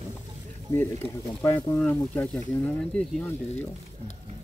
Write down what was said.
Mire, que se acompañe con una muchacha es una bendición de Dios.